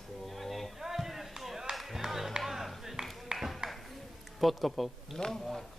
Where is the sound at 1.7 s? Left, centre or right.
Centre.